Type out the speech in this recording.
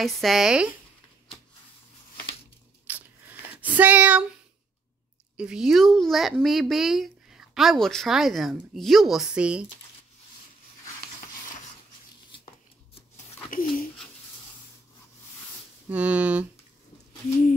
Say? Sam, if you let me be, I will try them. You will see.